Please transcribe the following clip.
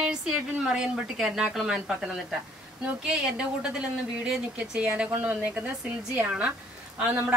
Edwin Marian boutique, Ernakulam and Pathanamthitta. നോക്കിയേ, എന്റെ കൂട്ടത്തിൽ നിന്ന് വീഡിയോ നിൽക്കുക ചെയ്യാനെ കൊണ്ട് വന്നേക്കുന്നത് സിൽജിയാണ്. നമ്മുടെ